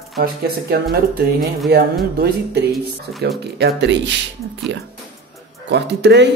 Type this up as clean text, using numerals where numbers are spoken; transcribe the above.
Acho que essa aqui é a número 3, né? Veio a 1, 2 e 3. Essa aqui é o quê? É a 3. Aqui, ó. Corte 3.